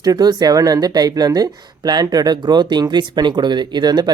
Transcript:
To 7 வந்து டைப்பில் வந்து பிளான்ட்டோட க்ரோத் இன்க்ரீஸ் பண்ணி கொடுக்குது. இது வந்து.